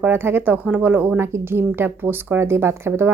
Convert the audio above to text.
করা থাকে তখন বলে ও নাকি ডিমটা পোস্ট করা দিয়ে ভাত খাবে। তবে।